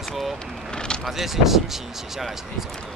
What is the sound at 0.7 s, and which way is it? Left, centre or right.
Speech, centre.